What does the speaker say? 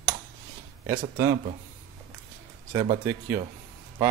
Essa tampa, você vai bater aqui, ó.